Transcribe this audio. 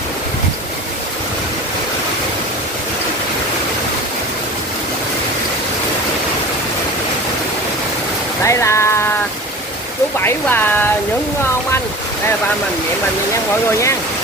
Đây là chú Bảy và những ông anh. Đây là ba mình, mẹ mình nha mọi người nha.